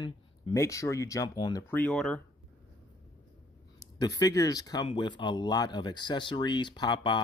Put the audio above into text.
Make sure you jump on the pre-order. The figures come with a lot of accessories, pop-ops.